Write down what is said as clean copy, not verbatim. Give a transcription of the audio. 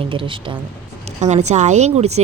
ഭയങ്കര ഇഷ്ടമാണ്. അങ്ങനെ ചായയും കുടിച്ച്.